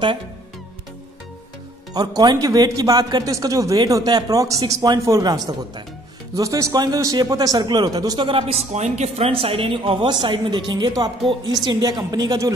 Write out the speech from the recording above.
है। और कॉइन के वेट की बात करते हैं, इसका जो वेट होता है अप्रॉक्स 6.4 ग्राम्स तक होता है। दोस्तों इस कॉइन का जो शेप होता है सर्कुलर होता है। दोस्तों अगर आप इस कॉइन के फ्रंट साइड यानी ऑवर्स साइड में देखेंगे तो आपको east India company का जो